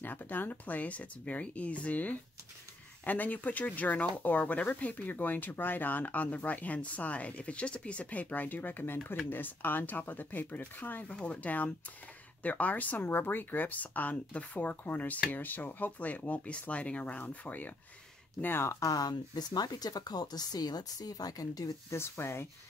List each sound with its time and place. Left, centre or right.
0.0 s speech: left
11.1 s speech: left
18.4 s speech: left
18.7 s speech: left
21.9 s speech: left